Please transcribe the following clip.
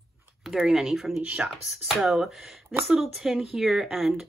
very many from these shops. So this little tin here and